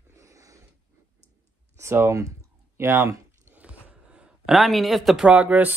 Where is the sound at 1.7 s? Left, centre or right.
Right.